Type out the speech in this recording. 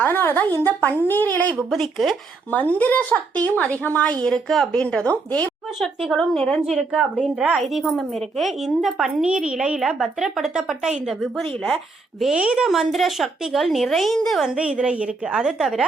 அதனாலதான் இந்த பன்னீர் இலை விபூதிக்கு மந்திர சக்தியும் அதிகமாக இருக்கு அப்படின்றதும் தெய்வ சக்திகளும் நிறைஞ்சிருக்கு அப்படின்ற ஐதீகமும் இருக்கு. இந்த பன்னீர் இலையில பத்திரப்படுத்தப்பட்ட இந்த விபூதியில வேத மந்திர சக்திகள் நிறைந்து வந்து இதுல இருக்கு. அதை தவிர